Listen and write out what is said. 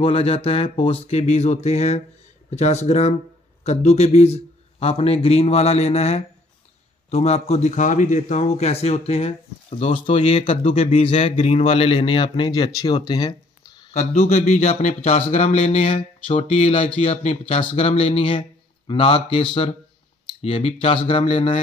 बोला जाता है, पोस्त के बीज होते हैं 50 ग्राम। कद्दू के बीज आपने ग्रीन वाला लेना है, तो मैं आपको दिखा भी देता हूँ वो कैसे होते हैं। तो दोस्तों ये कद्दू के बीज है, ग्रीन वाले लेने हैं आपने, ये अच्छे होते हैं। कद्दू के बीज आपने 50 ग्राम लेने हैं। छोटी इलायची आपने 50 ग्राम लेनी है। नाग केसर ये भी 50 ग्राम लेना है।